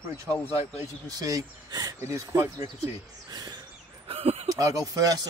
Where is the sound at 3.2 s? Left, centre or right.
Right.